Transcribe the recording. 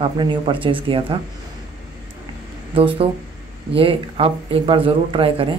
आपने new purchase किया था। दोस्तों ये आप एक बार ज़रूर ट्राई करें।